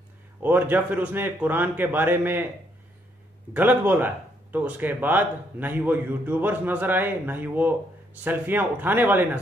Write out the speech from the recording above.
और जब फिर उसने कुरान के बारे में गलत बोला तो उसके बाद न ही वो यूट्यूबर्स नजर आए, न ही वो सेल्फियां उठाने वाले नजर।